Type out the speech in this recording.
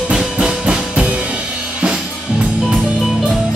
(no speech)